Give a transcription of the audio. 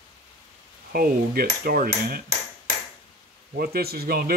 hole get started in it. What this is going to do